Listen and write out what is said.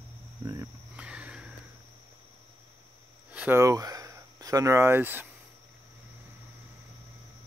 Right. So, sunrise.